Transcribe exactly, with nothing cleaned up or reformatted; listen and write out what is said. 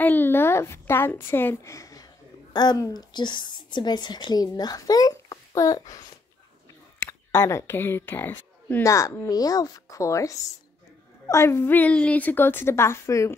I love dancing. Um, just to basically nothing, but I don't care, who cares. Not me, of course. I really need to go to the bathroom.